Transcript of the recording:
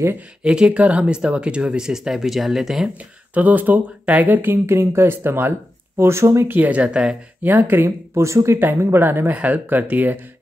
एक एक कर हम इस दवा की जो है विशेषताएं भी जान लेते हैं। तो दोस्तों, tiger king cream का इस्तेमाल पुरुषों में किया जाता है। यह क्रीम पुरुषों की टाइमिंग बढ़ाने में हेल्प करती है।